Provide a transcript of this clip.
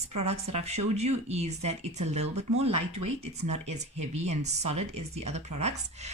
Products that I've showed you is that it's a little bit more lightweight. It's not as heavy and solid as the other products.